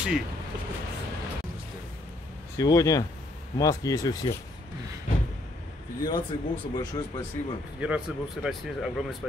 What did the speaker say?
Сегодня маски есть у всех. Федерации бокса большое спасибо. Федерации бокса России огромное спасибо.